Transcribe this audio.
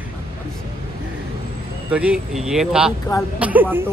तो जी ये था। काल्पनिक बातों।